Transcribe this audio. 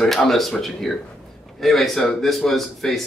I'm going to switch it here. Anyway, so this was face